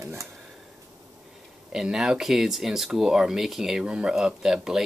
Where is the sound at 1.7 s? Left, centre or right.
Centre.